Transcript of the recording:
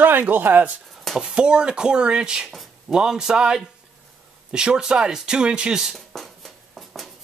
Triangle has a 4¼ inch long side. The short side is 2 inches.